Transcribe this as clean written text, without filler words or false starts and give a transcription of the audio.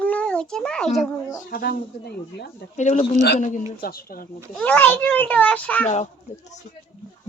হয়েছে না, এটা। সাদার মধ্যে নাই ওগুলা। এটা হলো বুমির জন্য কিনবে। 400 টাকার মধ্যে। দাঁড়াও, দেখতেছি।